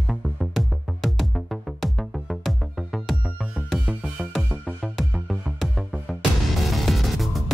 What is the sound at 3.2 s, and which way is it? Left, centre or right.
Music, centre.